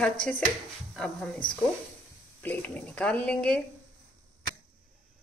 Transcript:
अच्छे से। अब हम इसको प्लेट में निकाल लेंगे।